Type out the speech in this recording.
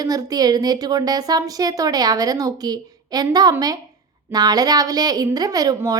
നിർത്തി എഴുന്നേറ്റുകൊണ്ട് സംശയത്തോടെ അവരെ നോക്കി. എന്താ അമ്മേ? നാളെ രാവിലെ ഇന്ദ്രൻ വരും.